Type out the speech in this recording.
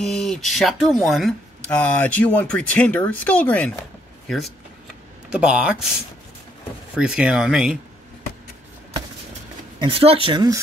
Chapter 1, G1 Pretender, Skullgrin. Here's the box. Free scan on me. Instructions.